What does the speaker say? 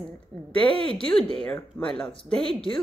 They do dare, my loves. They do.